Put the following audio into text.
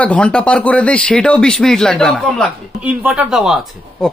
ঘন্টা পার করে দেয় সেটাও 20 মিনিট লাগবে না, কম লাগবে। ইনভার্টার দেওয়া আছে।